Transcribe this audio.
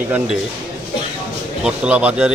কাণ্ডে বটতলা বাজারে।